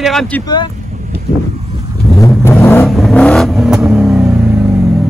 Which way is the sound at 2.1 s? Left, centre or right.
Centre.